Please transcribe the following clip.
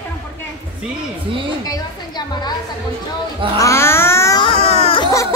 ¿Por qué? Sí. Sí. Porque ellos hacen llamaradas con show. Ah.